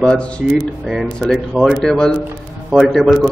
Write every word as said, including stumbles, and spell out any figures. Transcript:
बाद sheet and select whole table. Whole table को।